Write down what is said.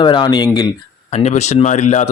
എങ്കിൽ അന്യപുരുഷന്മാരില്ലാത്ത.